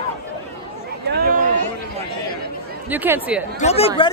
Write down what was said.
You can't see it. Go Big Red.